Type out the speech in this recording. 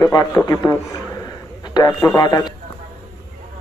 পারতো, কিন্তু স্ট্যাম্পে পাটা।